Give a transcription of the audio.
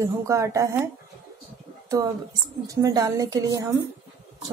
गेहूं का आटा है। तो अब इसमें डालने के लिए हम।